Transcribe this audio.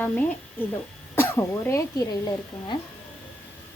எல்லாமே இது ஒரே கீரையில் இருக்குங்க.